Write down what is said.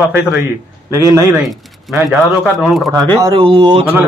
सही से रहिए, लेकिन नहीं रही। मैं ज़्यादा रोका तो उन्होंने उठा के अरे वो।